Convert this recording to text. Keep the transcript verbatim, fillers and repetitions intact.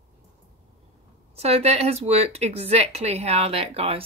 So that has worked exactly how that guy